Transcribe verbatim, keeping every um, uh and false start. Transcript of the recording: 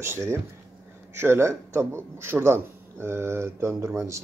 Göstereyim. Şöyle tabi şuradan e, döndürmeniz.